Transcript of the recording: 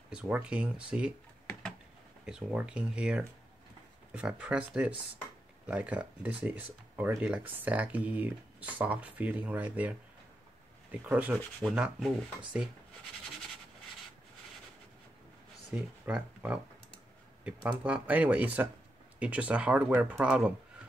It's working. See, it's working here. If I press this, like this is already like saggy, soft feeling right there. The cursor will not move. See? See, right? Well, it bump up. Anyway, it's just a hardware problem.